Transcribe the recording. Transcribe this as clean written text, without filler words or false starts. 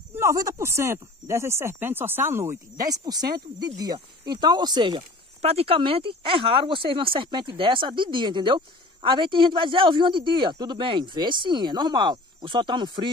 90% dessas serpentes só saem à noite, 10% de dia. Então, ou seja, praticamente é raro você ver uma serpente dessa de dia, entendeu? Às vezes tem gente que vai dizer, eu vi uma de dia, tudo bem, vê sim, é normal. O sol tá no frio.